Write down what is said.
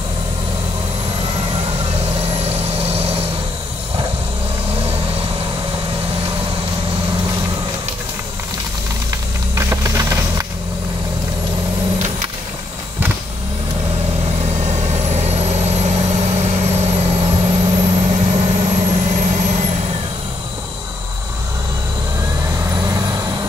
(no speech)